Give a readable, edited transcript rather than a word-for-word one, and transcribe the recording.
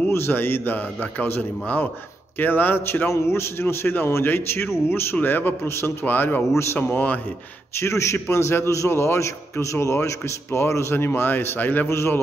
Usa aí da causa animal, quer lá tirar um urso de não sei de onde, aí tira o urso, leva para o santuário, a ursa morre. Tira o chimpanzé do zoológico, porque o zoológico explora os animais, aí leva o zoológico.